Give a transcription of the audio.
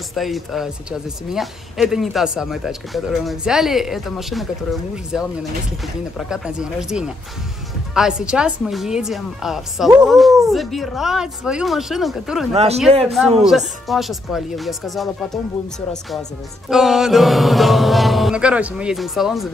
Стоит сейчас здесь у меня. Это не та самая тачка, которую мы взяли. Это машина, которую муж взял мне на несколько дней на прокат на день рождения. А сейчас мы едем в салон забирать свою машину, которую наконец-то нам уже Паша спалил. Я сказала, потом будем все рассказывать. Ну, короче, мы едем в салон.